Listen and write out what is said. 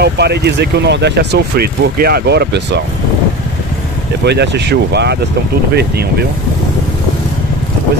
Eu parei de dizer que o Nordeste é sofrido, porque agora, pessoal, depois dessas chuvadas, estão tudo verdinho, viu? Depois